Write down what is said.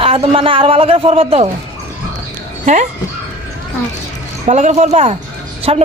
আর মানে আর ভালো করে পড়বা তো? হ্যাঁ, ভালো করে পড়বা সামনে।